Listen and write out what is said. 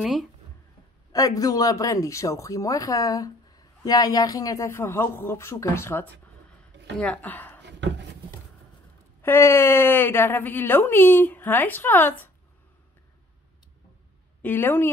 Ik bedoel Brandy, zo. Goedemorgen. Ja, en jij ging het even hoger op zoeken, schat. Ja. Hey, daar hebben we Iloni. Hi, schat. Iloni.